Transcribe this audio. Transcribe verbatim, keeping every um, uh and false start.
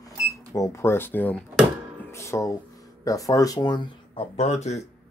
Gonna press them. So that first one, I burnt it.